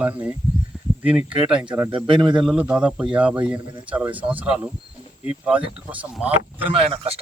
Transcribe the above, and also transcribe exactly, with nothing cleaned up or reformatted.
దీనికి కేటాయించారు. ఆ డెబ్బై ఎనిమిది ఏళ్లలో దాదాపు యాభై ఎనిమిది నుంచి అరవై సంవత్సరాలు ఈ ప్రాజెక్టు కోసం మాత్రమే ఆయన కష్ట.